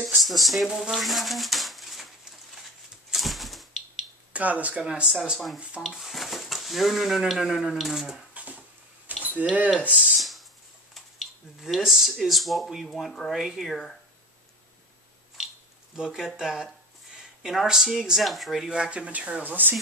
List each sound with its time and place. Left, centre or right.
0.0 s speech: centre
0.7 s speech: centre
0.9 s speech: centre
3.1 s a sound: centre
4.3 s speech: right
4.8 s speech: centre
9.0 s a sound: right
9.8 s speech: centre
10.1 s a sound: centre
12.2 s speech: centre
12.8 s speech: centre
13.3 s speech: centre
13.7 s speech: centre
16.0 s speech: centre; by 19.7 s right